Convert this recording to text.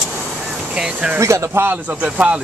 Can't turn. We got the pilots up there, pilots.